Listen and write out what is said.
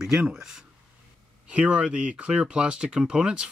Begin with. Here are the clear plastic components.